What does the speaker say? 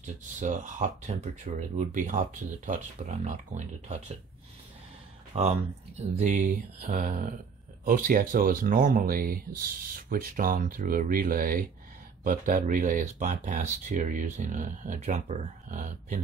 Its hot temperature. It would be hot to the touch, but I'm not going to touch it. The OCXO is normally switched on through a relay, but that relay is bypassed here using a jumper, pin.